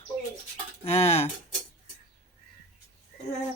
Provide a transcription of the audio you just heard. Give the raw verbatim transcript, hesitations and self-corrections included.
ஆ.